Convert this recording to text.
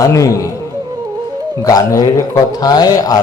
গানের কথায়।